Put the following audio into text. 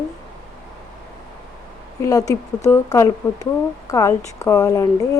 ఇలా తిప్పుతూ కలుపుతూ కాల్చుకోవాలండి.